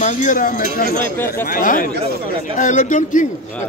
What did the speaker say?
Maa ngi yore mais quand même. Ah, le Don King.